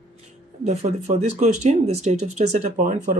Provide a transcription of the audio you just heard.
Therefore, for this question, the state of stress at a point for a